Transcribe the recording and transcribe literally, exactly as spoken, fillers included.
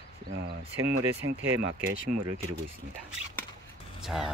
어, 생물의 생태에 맞게 식물을 기르고 있습니다. 자.